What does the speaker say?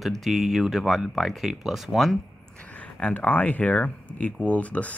To du divided by k plus 1, and I here equals the